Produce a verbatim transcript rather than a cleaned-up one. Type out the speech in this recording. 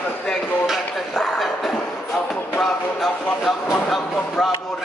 Tango, Alpha Bravo, Alpha, Alpha, Alpha Bravo.